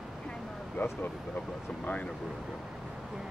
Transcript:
That's not a dove, that's a myna bird. Yeah.